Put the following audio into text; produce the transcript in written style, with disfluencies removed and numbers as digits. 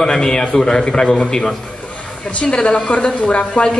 Perdonami Azzurra, ti prego, continua. A prescindere dall'accordatura, qualche